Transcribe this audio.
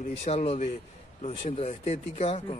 Utilizar lo de centro de estética, con